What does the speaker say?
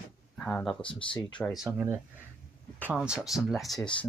And I've got some seed trays, so I'm going to plant up some lettuce.